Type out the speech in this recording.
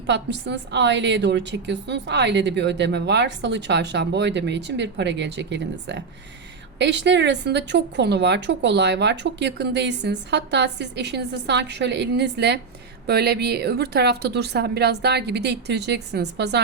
Atmışsınız, aileye doğru çekiyorsunuz. Ailede bir ödeme var. Salı çarşamba o ödeme için bir para gelecek elinize. Eşler arasında çok konu var, çok olay var, çok yakın değilsiniz. Hatta siz eşinizi sanki şöyle elinizle böyle bir öbür tarafta dursan biraz der gibi de ittireceksiniz. Pazar.